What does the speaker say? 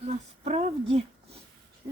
Насправді.